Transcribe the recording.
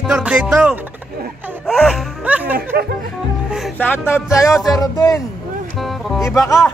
Dito. Shoutout sa'yo, Sir Rodin. Iba ka.